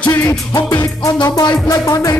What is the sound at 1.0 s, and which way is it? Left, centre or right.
Music, left.